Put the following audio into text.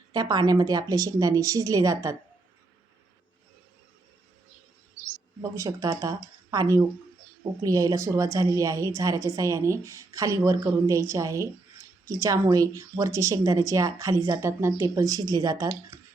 त्या पाण्यामध्ये आपले शेंगदाणे शिजले जातात. बघू शकता, आता पाणी उकळी यायला सुरुवात झालेली आहे. झाऱ्याच्या साहाय्याने खाली वर करून द्यायचे आहे की ज्यामुळे वरचे शेंगदाणे जे खाली जातात ना, ते पण शिजले जातात.